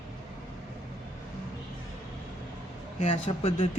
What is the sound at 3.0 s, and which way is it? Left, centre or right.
Speech, left.